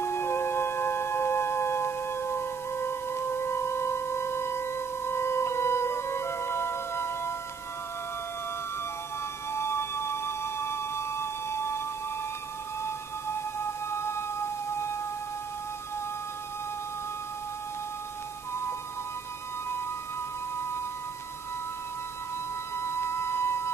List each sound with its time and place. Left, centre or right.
0.0 s music: left
9.5 s music: left
12.8 s music: left
18.5 s music: left
22.8 s a sound: left